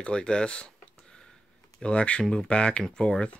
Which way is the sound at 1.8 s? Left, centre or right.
Left.